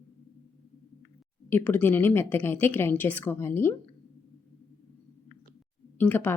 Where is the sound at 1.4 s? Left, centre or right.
Centre.